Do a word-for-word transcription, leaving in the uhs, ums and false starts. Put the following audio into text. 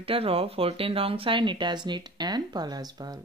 Row fourteen wrong side, knit as knit and purl as purl.